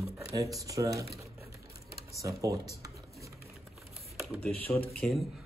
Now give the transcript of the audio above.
Extra support with the short cane.